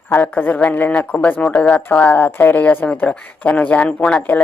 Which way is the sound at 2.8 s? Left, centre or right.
Left.